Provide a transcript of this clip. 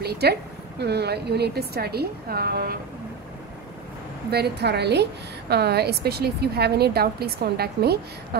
Completed. You need to study very thoroughly, especially if you have any doubt, please contact me.